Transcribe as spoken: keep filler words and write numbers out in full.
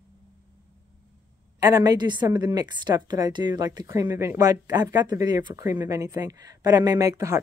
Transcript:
And I may do some of the mixed stuff that I do, like the cream of any, well, I've got the video for cream of anything, but I may make the hot